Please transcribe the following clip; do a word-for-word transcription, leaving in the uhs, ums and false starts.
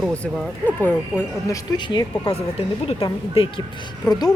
Морозива. Ну, по, по одноштучні, я їх показувати не буду, там деякі продовжені.